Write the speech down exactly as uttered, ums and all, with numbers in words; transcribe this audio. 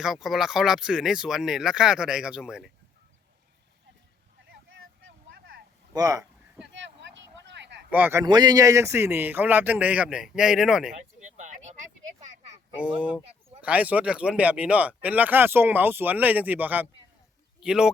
เขาเขาเขารับซื้อในสวนนี่ราคาเท่าใดครับเสมอนี่ ว่า ว่าคันหัวใหญ่ๆจังซี่นี่ เขารับจังใดครับเนี่ยใหญ่แน่นอนนี่ โอ้ขายสดจากสวนแบบนี้เนาะเป็นราคาส่งเหมาสวนเลยจังซี่บ่ครับ กิโล